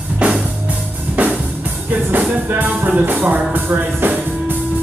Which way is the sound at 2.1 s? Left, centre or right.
Right.